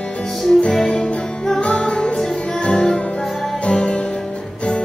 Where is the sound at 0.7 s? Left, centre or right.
Left.